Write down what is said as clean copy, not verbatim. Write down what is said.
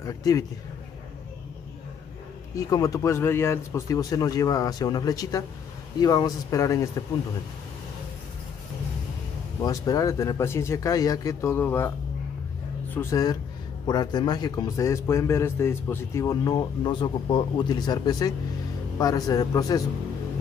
Activity. Y como tú puedes ver, ya el dispositivo se nos lleva hacia una flechita y vamos a esperar en este punto, gente. Vamos a esperar, a tener paciencia acá, ya que todo va a suceder por arte de magia. Como ustedes pueden ver, este dispositivo no nos ocupó utilizar PC para hacer el proceso.